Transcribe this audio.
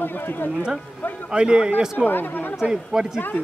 उपस्थित हुनुहुन्छ। अहिले यसको चाहिँ परिचित।